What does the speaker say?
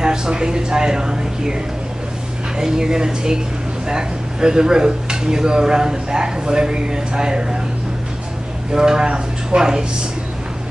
Have something to tie it on like here, and you're going to take the back or the rope and you go around the back of whatever you're going to tie it around. Go around twice.